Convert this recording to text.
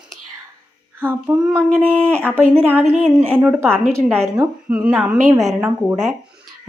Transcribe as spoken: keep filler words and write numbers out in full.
അപ്പം അങ്ങനെ അപ്പം ഇന്ന് രാവിലെ എന്നോട് പറഞ്ഞിട്ടുണ്ടായിരുന്നു, ഇന്ന് അമ്മയും വരണം കൂടെ.